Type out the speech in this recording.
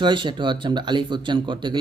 সেটা হচ্ছে আমরা আলিফ উচ্চারণ করতে গেলে।